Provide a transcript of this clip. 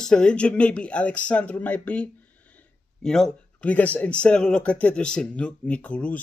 Still injured, maybe Alexandro might be, you know, because instead of Locatelli, they're saying Nicolussi.